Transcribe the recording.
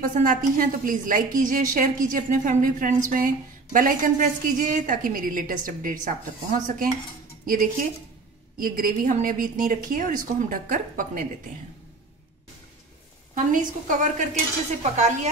पसंद आती हैं तो प्लीज़ लाइक कीजिए, शेयर कीजिए अपने फैमिली फ्रेंड्स में, bell icon press कीजिए ताकि मेरी लेटेस्ट अपडेट्स आप तक पहुंच सकें। ये देखिए, ये ग्रेवी हमने अभी इतनी रखी है और इसको हम ढककर पकने देते हैं। हमने इसको कवर करके अच्छे से पका लिया।